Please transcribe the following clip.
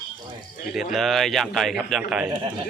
ทีเด็ดเลยย่างไก่ครับย่างไก่